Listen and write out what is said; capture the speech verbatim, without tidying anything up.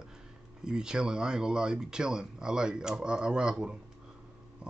He be killing. I ain't gonna lie, he be killing. I like. I, I, I rock with him.